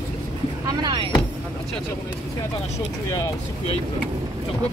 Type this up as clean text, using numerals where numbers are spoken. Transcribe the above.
Harmonize. Acha Harmonize hata na show tu ya usiku ya Ibra. Tutakuwepo.